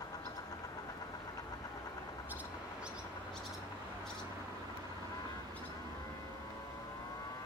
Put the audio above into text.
(no speech)